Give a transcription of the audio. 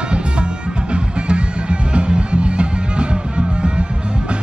(no speech)